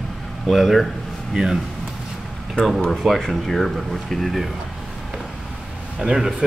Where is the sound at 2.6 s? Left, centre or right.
Left.